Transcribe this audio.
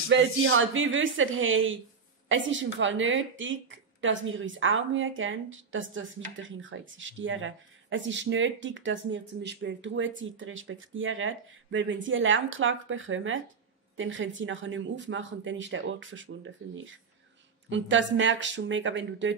Weil sie halt wie wissen, hey, es ist im Fall nötig, dass wir uns auch Mühe geben, dass das weiterhin existieren kann. Es ist nötig, dass wir zum Beispiel die Ruhezeit respektieren, weil wenn sie eine Lärmklage bekommen, dann können sie nachher nicht mehr aufmachen und dann ist der Ort verschwunden für mich. Und das merkst du mega, wenn du dort